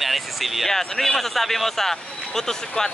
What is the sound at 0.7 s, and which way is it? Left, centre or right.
Speech, centre.